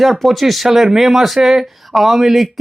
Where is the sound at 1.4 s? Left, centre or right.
Centre.